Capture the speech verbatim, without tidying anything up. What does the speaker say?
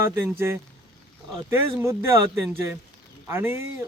तेंचे, तेच मुद्दे आहात तेंचे. आनी.